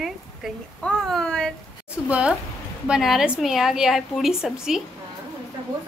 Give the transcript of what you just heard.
कहीं और। सुबह बनारस में आ गया है पूरी सब्जी। हाँ, ऐसा हो।